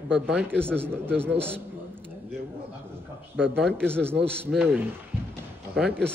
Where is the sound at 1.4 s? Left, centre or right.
Centre.